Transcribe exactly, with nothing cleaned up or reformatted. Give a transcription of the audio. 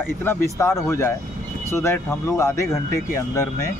इतना विस्तार हो जाए सो that हम लोग आधे घंटे के अंदर में।